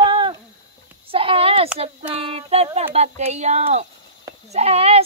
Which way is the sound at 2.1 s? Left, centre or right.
Right.